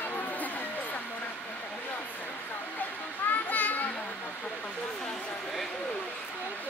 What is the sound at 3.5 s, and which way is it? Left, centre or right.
Children playing, left.